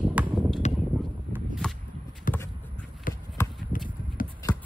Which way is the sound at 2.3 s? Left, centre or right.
Left.